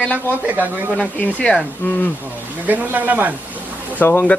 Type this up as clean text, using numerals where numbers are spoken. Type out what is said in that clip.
Lang konti, gagawin ko ng 15 yan. Oh, ganun lang naman. So hanggat